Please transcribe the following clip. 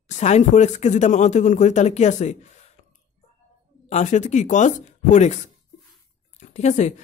Sine four এক্সকে যদি আমরা অন্তরীকরণ করি তাহলে কি আসে? আসে কি cos four x, ঠিক আছে।